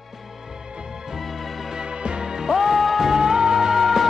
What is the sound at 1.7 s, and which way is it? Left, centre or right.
Music, right.